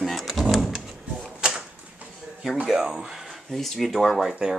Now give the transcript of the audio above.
Here we go. There used to be a door right there.